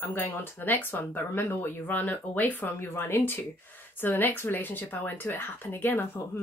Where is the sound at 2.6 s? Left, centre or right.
Left.